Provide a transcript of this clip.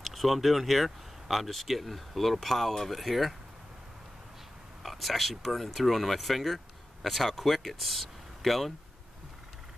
So what I'm doing here, I'm just getting a little pile of it here. It's actually burning through onto my finger. That's how quick it's going.